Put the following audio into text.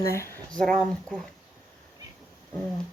Зранку. От.